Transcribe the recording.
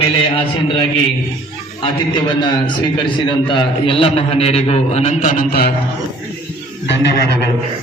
ಮೇಲೆ ಆಸೀನರಾಗಿ ಆತಿಥ್ಯವನ್ನ ಸ್ವೀಕರಿಸಿದಂತ ಎಲ್ಲ ಮಹನೀಯರಿಗೂ ಅನಂತ ಅನಂತ ಧನ್ಯವಾದಗಳು.